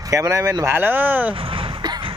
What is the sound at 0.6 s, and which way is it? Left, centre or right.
Speech, right.